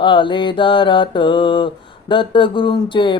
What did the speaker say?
आले दारात, दत्तगुरूंचे.